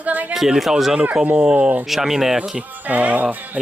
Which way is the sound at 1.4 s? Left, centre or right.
Right.